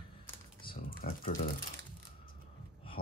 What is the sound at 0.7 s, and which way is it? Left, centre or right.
Typing, left.